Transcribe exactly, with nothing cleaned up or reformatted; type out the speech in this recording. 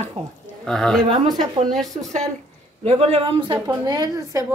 Ajo. Ajá. Le vamos a poner su sal. Luego le vamos a poner cebolla.